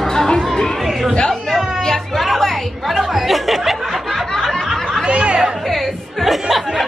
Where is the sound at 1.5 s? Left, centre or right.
Centre.